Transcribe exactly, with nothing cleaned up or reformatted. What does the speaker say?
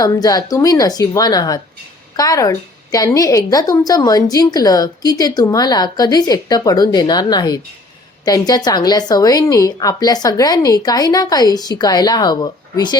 समजा तुम्ही नशीबवान आहात, कारण त्यांनी एकदा तुमचं मन जिंकलं की ते तुम्हाला कधीच एकटं पडून देणार नाहीत. त्यांच्या चांगल्या सवयींनी आपल्या सगळ्यांनी काही ना काही शिकायला हवं. विशेष.